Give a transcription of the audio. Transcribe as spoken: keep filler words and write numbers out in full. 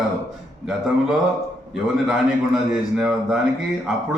కాదు, గతంలో ఎవరిని రానియకుండా చేసిన దానికి అప్పుడు.